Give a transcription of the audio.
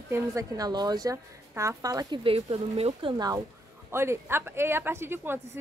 Temos aqui na loja, tá? Fala que veio pelo meu canal. Olha, a partir de quanto esse